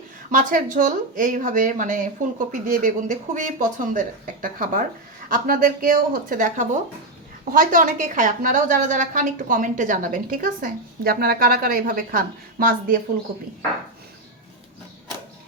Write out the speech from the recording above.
মাছের ঝোল এইভাবে মানে ফুলকপি দিয়ে বেগুন দিয়ে খুবই পছন্দের একটা খাবার। আপনাদেরকেও হচ্ছে দেখাবো, হয়তো অনেকেই খায়, আপনারাও যারা যারা খান একটু কমেন্টে জানাবেন, ঠিক আছে, যে আপনারা কারা কারা এইভাবে খান মাছ দিয়ে ফুলকপি।